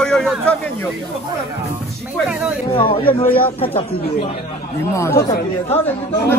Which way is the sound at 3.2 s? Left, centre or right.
Centre.